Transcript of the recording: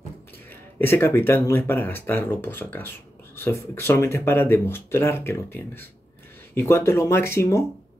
Ese capital no es para gastarlo por si acaso, solamente es para demostrar que lo tienes. ¿Y cuánto es lo máximo?